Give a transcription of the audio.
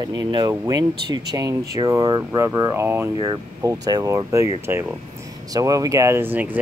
Letting you know when to change your rubber on your pool table or billiard table. So what we got is an